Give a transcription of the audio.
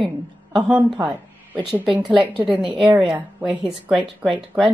A hornpipe, which had been collected in the area where his great-great-grandfather.